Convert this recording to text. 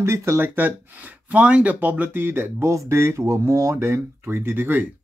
Selected, find the probability that both days were more than 20 degrees.